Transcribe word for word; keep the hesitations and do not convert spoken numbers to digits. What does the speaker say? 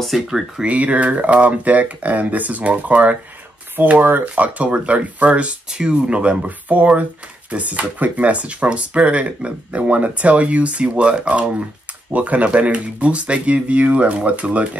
Sacred Creator um, deck, and this is one card for October thirty-first to November fourth. This is a quick message from Spirit. They want to tell you, see what um what kind of energy boost they give you and what to look.